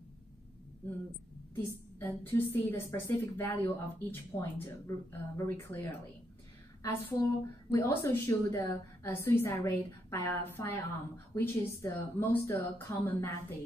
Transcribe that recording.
To see the specific value of each point very clearly. As for, we also show the suicide rate by a firearm, which is the most common method.